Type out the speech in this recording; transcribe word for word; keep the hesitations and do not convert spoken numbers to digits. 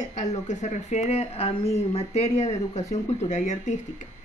A lo que se refiere a mi materia de educación cultural y artística.